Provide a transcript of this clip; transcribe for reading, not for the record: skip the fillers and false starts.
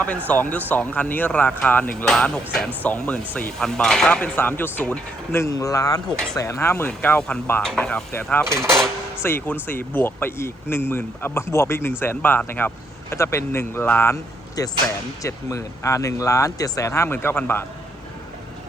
เป็น 2.2 คันนี้ราคา 1,624,000 บาท ถ้าเป็น 3.0 1,659,000 บาทนะครับ แต่ถ้าเป็นตัว4คูณ4บวกไปอีก 10,000บวกไปอีก 100,000 บาทนะครับ ก็จะเป็น1,770,000 1,759,000 บาท